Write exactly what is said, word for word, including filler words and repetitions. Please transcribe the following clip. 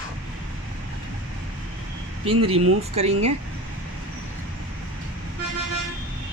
Pin remove करेंगे।